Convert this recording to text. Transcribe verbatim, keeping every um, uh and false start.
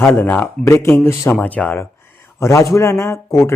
હાલના બ્રેકિંગ સમાચાર. રાજુલાના કોટ.